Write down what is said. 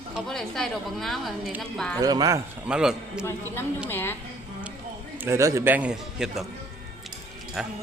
เขาบ่ได้ใส่ดอกบักนาวอะเด็กน้ำปลา เออมา มาโลด มากินน้ำอยู่แหม เดี๋ยวสิแบ่งให้เฮ็ดดอก ฮะ